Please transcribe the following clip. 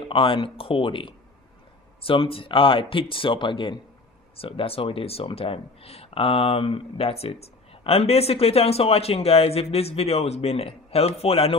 On Kodi. It picks up again. So that's how it is sometimes. That's it. And basically, thanks for watching, guys. If this video has been helpful, I know.